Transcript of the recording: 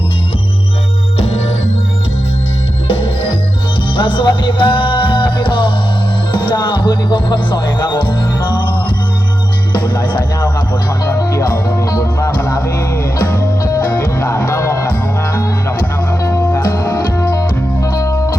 มาสวัสดีครับพี่น้อง เจ้าพื้นที่คมคำสอยครับผมเนาะ บุญหลายสายเงาครับบุญทอนยอนเกี่ยวบุญนี้บุญมาพลามี มีโอกาสมามองกันของงานพี่น้องกันเอาครับผมครับ